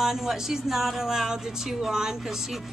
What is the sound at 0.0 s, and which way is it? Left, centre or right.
Speech, centre.